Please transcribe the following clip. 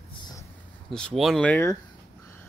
Just one layer.